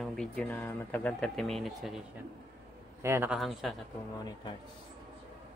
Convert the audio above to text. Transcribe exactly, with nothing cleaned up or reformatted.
Yung video na matagal, thirty minutes kasi siya. Kaya nakahang siya sa two monitors.